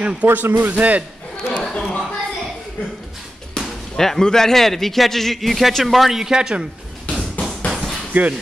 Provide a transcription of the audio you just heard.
Force him to move his head. Yeah, move that head. If he catches you, you catch him, Barney, you catch him. Good.